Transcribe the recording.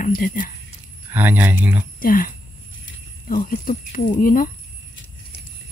งามแท้จ้ะ ขาใหญ่จริงเนาะ จ้ะ ดอกเห็ดตุปูอยู่เนาะ